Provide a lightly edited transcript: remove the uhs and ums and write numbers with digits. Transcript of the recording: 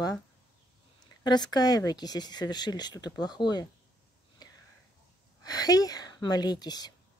Раскаивайтесь, если совершили что-то плохое. И молитесь.